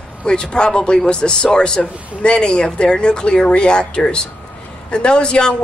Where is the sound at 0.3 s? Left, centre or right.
Left.